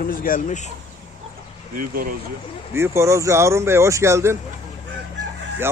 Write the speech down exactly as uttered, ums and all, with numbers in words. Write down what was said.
Gelmiş. Büyük horozcu. Büyük horozcu Harun Bey, hoş geldin.